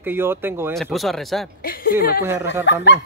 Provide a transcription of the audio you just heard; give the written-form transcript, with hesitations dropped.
Que yo tengo eso. ¿Se puso a rezar? Sí, me puse a rezar también.